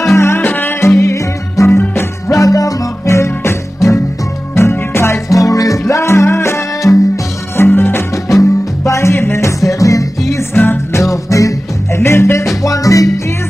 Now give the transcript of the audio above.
Ragamuffin, he fights for his life. Buying and selling, he's not loving. And if it's one thing he's